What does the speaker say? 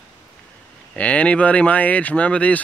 Anybody my age remember these